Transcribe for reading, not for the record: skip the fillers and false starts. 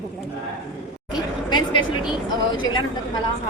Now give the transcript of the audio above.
Main speciality, जेवल्यानंतर तुम्हाला हा.